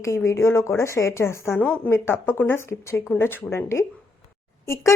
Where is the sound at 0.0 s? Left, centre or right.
Left.